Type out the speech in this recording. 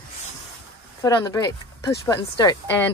Foot on the brake, push button start, and